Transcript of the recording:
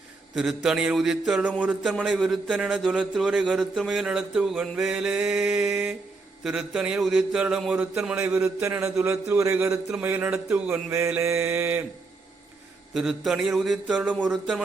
திருத்தணியில் உதித்தருளும் ஒருத்தன் மலை விருத்தன் என துலத்தில் ஒரே கருத்துமையில் நடத்து உகன்வேலே. திருத்தணியில் உதித்தருளும் ஒருத்தன் மலை விருத்தன் என துலத்தில் ஒரே கருத்தில் மயில் நடத்து உகன்வேலே. திருத்தணியில் உதித்தருளும் ஒருத்தன்.